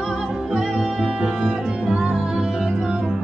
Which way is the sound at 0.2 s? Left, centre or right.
Centre.